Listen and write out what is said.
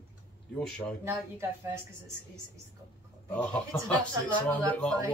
Your show. No, you go first because it's got quite big. Oh, it's like a.